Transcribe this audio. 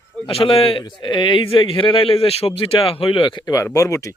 আসলে এই যে ঘেরে রাইলে যে সবজিটা হইলো এবার বরবটি।